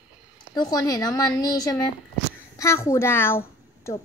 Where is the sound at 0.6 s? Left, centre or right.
Centre.